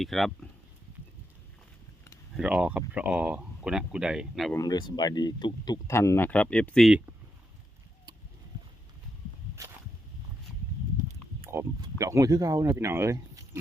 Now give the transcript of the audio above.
ครับ รอครับรอกุณะกุใดนะผมเรือสบายดีทุกท่านนะครับ FC ผมเกาะห้วยคือเขานะพี่น้องเอ้ย